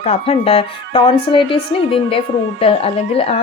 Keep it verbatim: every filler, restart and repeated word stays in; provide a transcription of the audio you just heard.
കഫുണ്ട്, ടോൺസിലൈറ്റിസിന് ഇതിൻ്റെ ഫ്രൂട്ട് അല്ലെങ്കിൽ ആ.